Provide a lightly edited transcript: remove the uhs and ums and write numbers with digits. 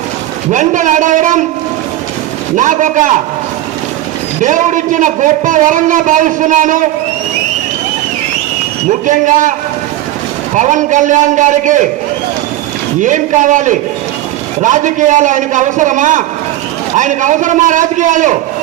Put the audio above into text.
వెంట నడవడం నాకొక దేవుడిచ్చిన గొప్ప వరంగా భావిస్తున్నాను. ముఖ్యంగా పవన్ కళ్యాణ్ గారికి ఏం కావాలి? రాజకీయాలు ఆయనకు అవసరమా? ఆయనకు అవసరమా రాజకీయాలు?